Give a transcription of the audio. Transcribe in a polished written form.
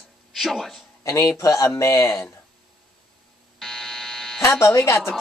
Show us. And he put a man. Huh, but we got the